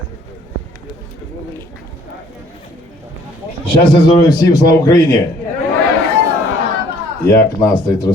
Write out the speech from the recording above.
Щастя, здоров'я всім, слава Україні! Як настрій?